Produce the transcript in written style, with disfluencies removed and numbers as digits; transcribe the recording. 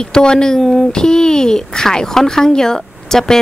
อีกตัวหนึ่งที่ขายค่อนข้างเยอะจะเป็